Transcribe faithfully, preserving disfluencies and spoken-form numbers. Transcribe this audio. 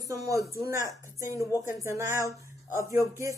No more. Do not continue to walk in denial of your gifts.